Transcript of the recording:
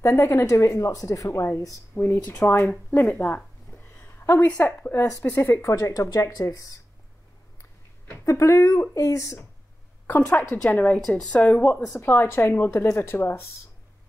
Then they're going to do it in lots of different ways. We need to try and limit that. And we set specific project objectives. The blue is contractor generated, so what the supply chain will deliver to us.